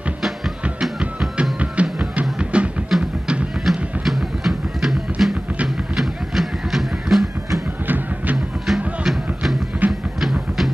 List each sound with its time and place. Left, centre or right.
0.7 s music: centre
2.1 s music: centre
2.9 s music: centre
3.6 s a sound: centre
5.2 s music: centre
8.6 s music: centre
9.8 s music: right
10.2 s music: centre